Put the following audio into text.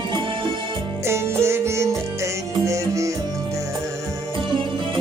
Ellerin ellerimde.